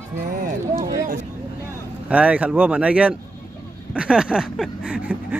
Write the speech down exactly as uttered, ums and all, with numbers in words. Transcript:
Hai, kalbo man again.